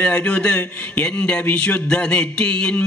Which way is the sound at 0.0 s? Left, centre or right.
Centre.